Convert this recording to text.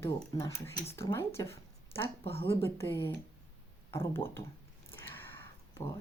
До наших інструментів, так, поглибити роботу. По